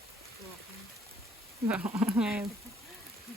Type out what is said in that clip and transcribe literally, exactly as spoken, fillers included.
บอก ไง